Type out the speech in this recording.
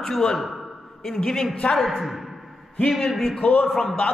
Punctual in giving charity, he will be called from.